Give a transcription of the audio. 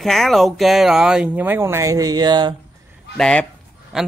Khá là ok rồi, nhưng mấy con này thì đẹp. Anh.